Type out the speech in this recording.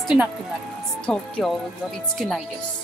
少なくなります。東京より少ないです。